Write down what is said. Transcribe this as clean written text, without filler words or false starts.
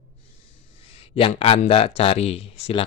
yang Anda cari.